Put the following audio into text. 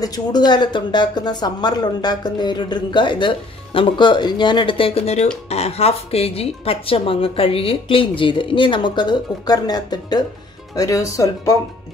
ചൂടുകാലത്തുണ്ടാക്കുന്ന, സമ്മറിലുണ്ടാക്കുന്ന ഒരു ഡ്രിങ്ക ഇത്. നമുക്ക് ഞാൻ എടുത്തേക്കുന്നൊരു ½ kg പച്ചമാങ്ങ കഴുകി ക്ലീൻ ചെയ്ത് ഇനി നമുക്കത് കുക്കറിനകത്തിട്ട് ഒരു സ്വല്പം